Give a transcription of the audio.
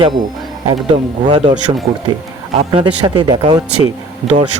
যাব একদম গুহা দর্শন করতে। আপনাদের সাথে দেখা হচ্ছে দর্শন।